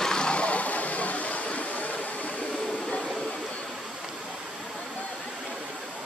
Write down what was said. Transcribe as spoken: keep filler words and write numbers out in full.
(no speech)